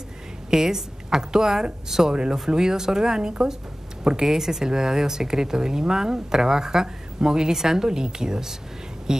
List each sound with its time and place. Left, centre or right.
0.5 s a woman's voice: centre
4.3 s speech: centre